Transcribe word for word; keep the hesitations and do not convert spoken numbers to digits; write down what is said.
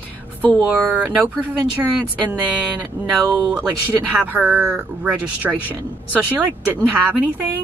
For no proof of insurance, and then no, like she didn't have her registration. So she like didn't have anything.